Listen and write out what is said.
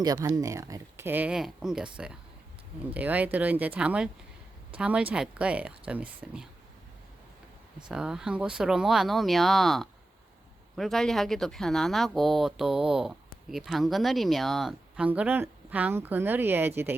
옮겨봤네요. 이렇게 옮겼어요. 이제 이 아이들은 이제 잠을 잘 거예요. 좀 있으면. 그래서 한 곳으로 모아 놓으면 물 관리하기도 편안하고 또 이게 반그늘이면 반그늘이어야지.